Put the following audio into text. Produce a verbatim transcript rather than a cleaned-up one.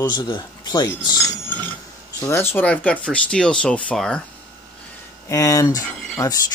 Those are the plates. So that's what I've got for steel so far. And I've